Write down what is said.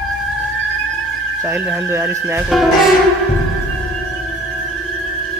साहिल रहने दो यार, स्नैक हो।